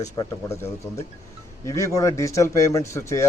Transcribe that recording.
ప్రవేశపెట్టడం కూడా జరుగుతుంది. ఇవి కూడా డిజిటల్ పేమెంట్స్ చేయాలి.